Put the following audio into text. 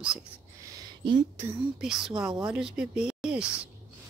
Vocês. Então, pessoal, olha os bebês.